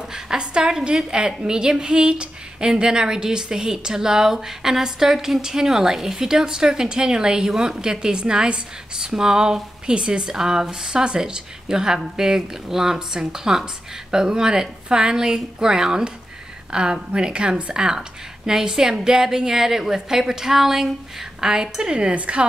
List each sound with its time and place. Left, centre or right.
0.1 s a woman's voice: centre